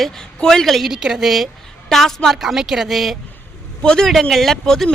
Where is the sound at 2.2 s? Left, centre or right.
Centre.